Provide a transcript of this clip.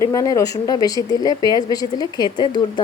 পরিমাণে রসুনটা বেশি দিলে, পেঁয়াজ বেশি দিলে খেতে দুর্দান্ত।